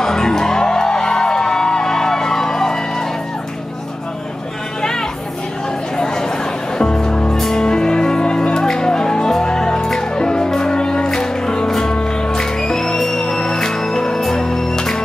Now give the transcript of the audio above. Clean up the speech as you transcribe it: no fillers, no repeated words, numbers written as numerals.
You.